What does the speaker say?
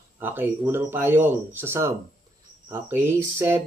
Okay, unang payong sa Psalm. Okay, 7.